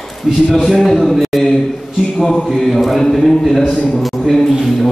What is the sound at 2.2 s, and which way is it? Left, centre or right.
A man's voice, centre.